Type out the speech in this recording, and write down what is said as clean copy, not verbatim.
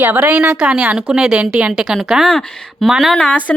ఎవరైనా కానీ అనుకునేది ఏంటి అంటే కనుక మనం నాశనం.